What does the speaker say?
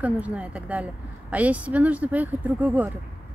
нужна и так далее. А если тебе нужно поехать в другой город?